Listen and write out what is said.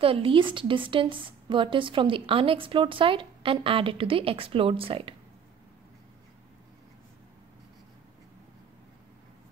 The least distance vertex from the unexplored side and add it to the explored side.